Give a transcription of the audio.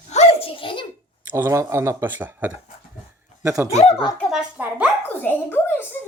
Hayır, çekelim. O zaman anlat, başla hadi. Ne tanıtıyoruz bugün? Arkadaşlar, ben Kuzey. Bugün.